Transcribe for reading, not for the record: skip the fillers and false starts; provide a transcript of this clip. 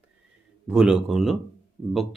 భూలోకంలో.